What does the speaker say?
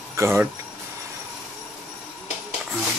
Card.